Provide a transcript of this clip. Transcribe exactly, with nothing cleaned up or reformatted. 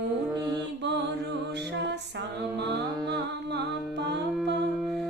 নি বরষা সা মা মা মা পা পা।